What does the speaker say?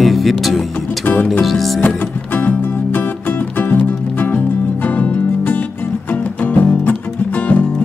Vhidhiyo iyi tione zvizere.